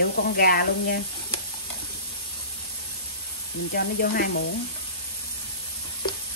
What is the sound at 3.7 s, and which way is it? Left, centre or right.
Speech, left.